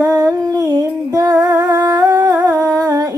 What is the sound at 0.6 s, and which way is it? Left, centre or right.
Humming, right.